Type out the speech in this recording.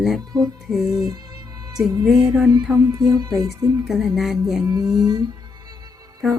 และพวกเธอ จึงเร่ร่อนท่องเที่ยวไปสิ้นกาลนานอย่างนี้ เพราะ